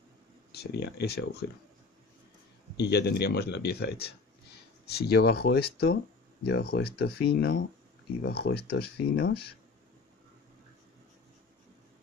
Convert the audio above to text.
Sería ese agujero. Y ya tendríamos la pieza hecha. Si yo bajo esto fino y bajo estos finos.